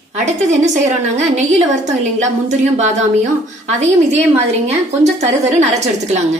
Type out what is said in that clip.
அடுத்தது என்ன செய்யறோம்னாங்க, நெய்யில வருத்தம் இல்லைங்களா முந்திரியும் பாதாமியும், அதையும் இதே மாதிரிங்க கொஞ்சம் தரு தருன்னு அரைச்சு எடுத்துக்கலாங்க.